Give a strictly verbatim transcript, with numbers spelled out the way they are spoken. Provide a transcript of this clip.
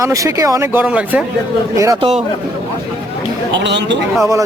মানুষকে অনেক গরম লাগছে, এরা তো বলা।